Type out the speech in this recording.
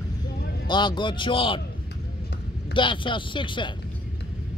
A good shot. That's a sixer.